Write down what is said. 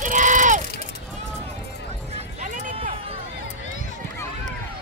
Dale, Nico.